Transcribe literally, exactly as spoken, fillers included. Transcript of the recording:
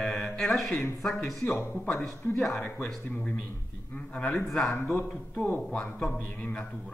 È la scienza che si occupa di studiare questi movimenti, analizzando tutto quanto avviene in natura.